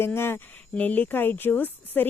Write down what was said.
நெல்லிக்காய் ஜூஸ்.